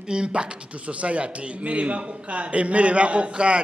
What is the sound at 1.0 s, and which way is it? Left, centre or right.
A man's voice, right.